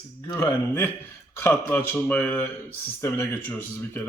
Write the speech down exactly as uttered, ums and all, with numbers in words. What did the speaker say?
Güvenli kartla açılma sistemine geçiyor siz bir kere.